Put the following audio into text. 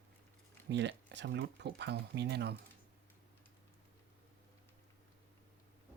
มีแหละชำรุดผุพังมีแน่นอน